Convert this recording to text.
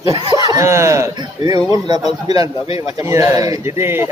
Ini umur sudah 49 tapi macam muda lagi. Jadi.